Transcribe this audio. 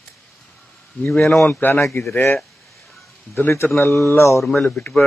ನೀವೇನೋ ಒಂದು ಪ್ಲಾನ್ ಹಾಕಿದ್ರೆ ದಲಿತರನ್ನೆಲ್ಲ ಅವ್ರ ಮೇಲೆ.